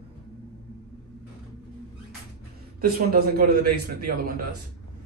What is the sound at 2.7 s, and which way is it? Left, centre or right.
A man's voice, right.